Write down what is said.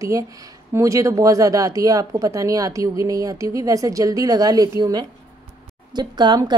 है। मुझे तो बहुत ज़्यादा आती है, आपको पता नहीं आती होगी नहीं आती होगी। वैसे जल्दी लगा लेती हूँ मैं। जब काम कर।